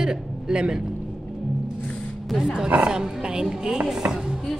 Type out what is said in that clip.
Lemon. We've got some pancakes.